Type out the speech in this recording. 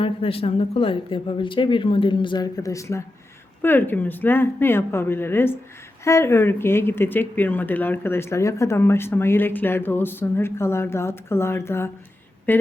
Arkadaşlarım da kolaylıkla yapabileceği bir modelimiz arkadaşlar. Bu örgümüzle ne yapabiliriz? Her örgüye gidecek bir model arkadaşlar. Yakadan başlama yeleklerde olsun, hırkalarda, atkılarda,